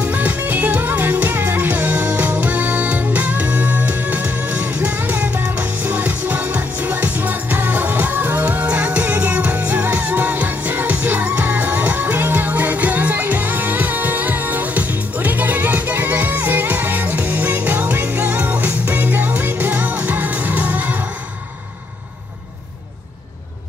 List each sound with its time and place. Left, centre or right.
0.0 s music: right